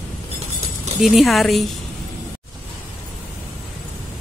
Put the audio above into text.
Dini hari.